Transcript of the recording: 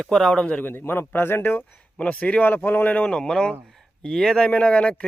ఎక్కువ రావడం జరిగింది. మనం ప్రజెంట్ మన సిరి వాళ్ళ పొలంలోనే ఉన్నాం. మనం ఏదేమైనా కానీ.